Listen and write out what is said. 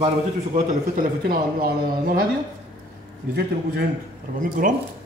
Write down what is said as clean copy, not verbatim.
بعد ما زدت الشوكولاتة لفيتها لفتين على نار هادية، نزلت بجوز هند 400 جرام.